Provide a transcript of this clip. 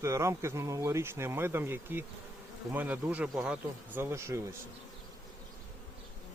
Рамки з минулорічним медом, які у мене дуже багато залишилися.